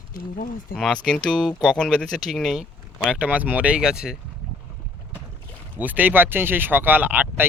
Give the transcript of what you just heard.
মাছ কিন্তু কখন বেঁধেছে ঠিক নেই, অনেকটা মাছ মরেই গেছে। বুঝতেই পারছেন সেই সকাল 8টায়।